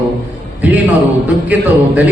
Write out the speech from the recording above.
ದೀನರು, ದುಃಖಿತರು, ದಲಿತರು.